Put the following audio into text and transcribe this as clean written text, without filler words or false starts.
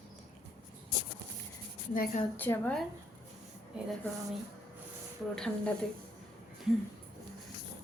দেখা হচ্ছে আবার। এই দেখো আমি পুরো ঠান্ডাতে।